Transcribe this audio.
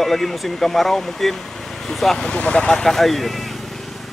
Lagi musim kemarau mungkin susah untuk mendapatkan air.